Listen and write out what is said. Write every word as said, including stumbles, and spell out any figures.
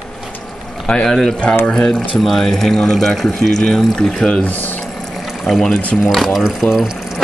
I added a power head to my hang on the back refugium because I wanted some more water flow.